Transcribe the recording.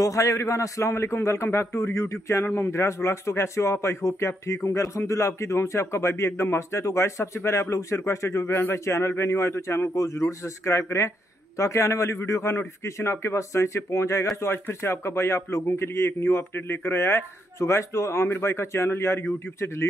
तो hi everyone, अस्सलाम वालेकुम, welcome back to YouTube channel Mohammad Riyaz vlogs. तो कैसे हो आप? I hope कि आप ठीक होंगे। अल्हम्दुलिल्लाह आपकी दुआओं से आपका भाई भी एकदम मस्त है। तो गाइस सबसे पहले आप लोगों से रिक्वेस्ट है, जो भी भाई चैनल पे नहीं आए तो चैनल को जरूर सब्सक्राइब करें ताकि आने वाली वीडियो का नोटिफिकेशन आपके पास सही से पहुंच जाएगा। तो आज फिर से आपका भाई आप लोगों के लिए एक न्यू अपडेट लेकर आया है। सो गाइस तो आमिर भाई का चैनल यार यूट्यूब से डिलीट।